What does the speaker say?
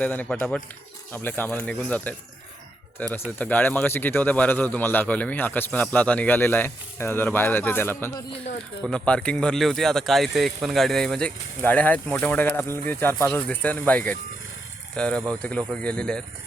आणि पटापट आपल्या कामाला निघून जात आहेत. तर असं तर गाड्या मागाशी किती होत्या बऱ्याच होत्या, तुम्हाला दाखवले मी. आकाश पण आपला आता निघालेला आहे, त्याला जरा बाहेर जायचं त्याला पण. पूर्ण पार्किंग भरली होती. आता काय इथे एक पण गाडी नाही, म्हणजे गाड्या आहेत मोठ्या मोठ्या गाड्या, आपल्याला किती चार पाचच दिसते आणि बाईक आहेत. तर बहुतेक लोक गेलेले आहेत.